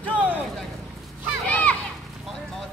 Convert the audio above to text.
正。